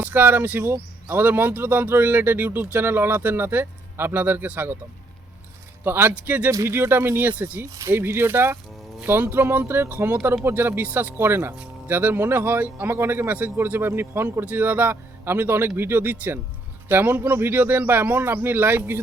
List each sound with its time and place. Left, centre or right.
0.0 s speech: right
5.8 s speech: right
6.7 s speech: right
7.3 s speech: right
7.7 s speech: right
7.9 s speech: right